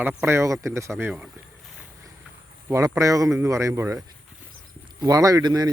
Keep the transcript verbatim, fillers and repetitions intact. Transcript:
വളപ്രയോഗത്തിന്റെ സമയമാണ്. വളപ്രയോഗം എന്ന് പറയുമ്പോൾ വളമിടുന്നതിന്.